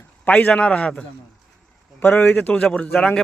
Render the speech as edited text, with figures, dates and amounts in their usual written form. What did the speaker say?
पायी जाणार आहात परळी ते तुळजापूर. जरांगे.